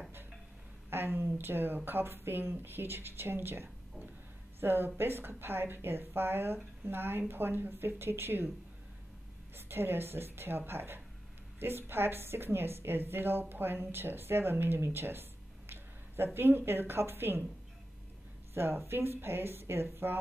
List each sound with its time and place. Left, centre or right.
0.8 s a woman's voice: right
9.6 s a woman's voice: right
16.3 s a woman's voice: right
18.5 s a woman's voice: right